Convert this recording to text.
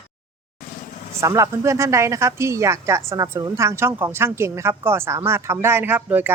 สำหรับเพื่อนๆท่านใดนะครับที่อยากจะสนับสนุนทางช่องของช่างเก่งนะครับ ก็สามารถทำได้นะครับ โดยการ